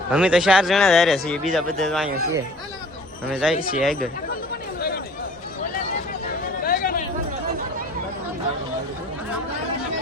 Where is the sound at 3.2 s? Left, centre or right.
Centre.